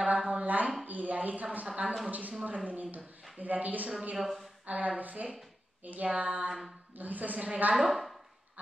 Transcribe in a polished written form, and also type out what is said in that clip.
Trabajo online y de ahí estamos sacando muchísimo rendimiento. Desde aquí yo se lo quiero agradecer. Ella nos hizo ese regalo.